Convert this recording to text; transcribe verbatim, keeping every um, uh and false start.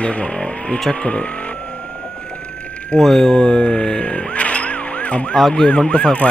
देखो ये चेक करो, ओए ओए अब आगे one two five.